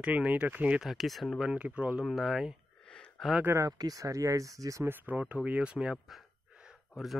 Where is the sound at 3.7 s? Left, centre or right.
Right.